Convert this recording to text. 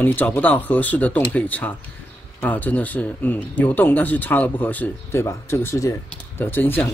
你找不到合适的洞可以插啊，真的是，有洞但是插的不合适，对吧？这个世界的真相。